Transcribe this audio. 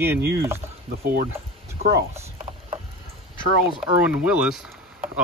Again used the ford to cross. Charles Irwin Willis.